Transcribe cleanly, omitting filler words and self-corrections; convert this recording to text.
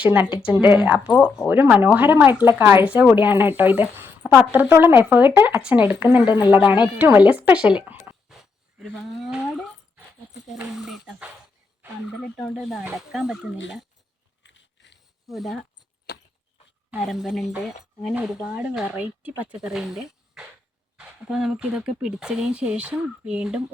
നട്ടിട്ടുണ്ട്. അപ്പോൾ ഒരു മനോഹരമായിട്ടുള്ള കാഴ്ച കൂടിയാണ് കേട്ടോ ഇത്. അപ്പോൾ അത്രത്തോളം എഫേർട്ട് അച്ഛൻ എടുക്കുന്നുണ്ട് എന്നുള്ളതാണ് ഏറ്റവും വലിയ സ്പെഷ്യൽ. ഒരുപാട് പച്ചക്കറി ഉണ്ട് കേട്ടോ. പന്തലിട്ടുകൊണ്ട് നടക്കാൻ പറ്റുന്നില്ല. ഇതാ അരമ്പനുണ്ട്, അങ്ങനെ ഒരുപാട് വെറൈറ്റി പച്ചക്കറിയുണ്ട്. അപ്പോൾ നമുക്കിതൊക്കെ പിടിച്ചതിന് ശേഷം വീണ്ടും.